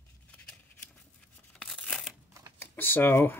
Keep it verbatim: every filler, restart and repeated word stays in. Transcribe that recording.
So